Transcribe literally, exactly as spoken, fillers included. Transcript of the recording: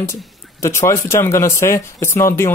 The choice which I'm gonna say, it's not the